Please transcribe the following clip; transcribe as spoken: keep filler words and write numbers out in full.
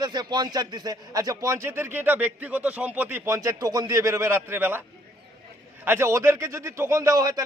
পঞ্চায়েত দিছে। আচ্ছা, পঞ্চায়েতের কি এটা ব্যক্তিগত সম্পত্তি? পঞ্চায়েত টোকন দিয়ে বেরোবে রাত্রেবেলা? আচ্ছা, ওদেরকে যদি টোকন দেওয়া হয় তাহলে।